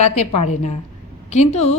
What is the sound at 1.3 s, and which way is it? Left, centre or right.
Speech, left.